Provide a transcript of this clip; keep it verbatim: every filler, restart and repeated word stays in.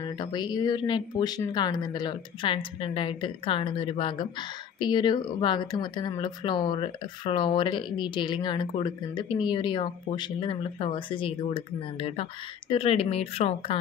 കേട്ടോ. അപ്പോൾ ഈ ഒരു നെറ്റ് പോർഷൻ കാണുന്നുണ്ടല്ലോ, ട്രാൻസ്പെറന്റ് ആയിട്ട് കാണുന്ന ഒരു ഭാഗം. അപ്പോൾ ഈ ഒരു ഭാഗത്ത് മൊത്തം നമ്മൾ floor floral detailing ആണ് കൊടുക്കുന്നത്. പിന്നെ ഈ ഒരു യോക്ക് പോർഷനിൽ നമ്മൾ ഫ്ലവേഴ്സ് ചെയ്ത് കൊടുക്കുന്നുണ്ട് കേട്ടോ. ഇതൊരു റെഡിമെയ്ഡ് ഫ്രോക്കാണ്.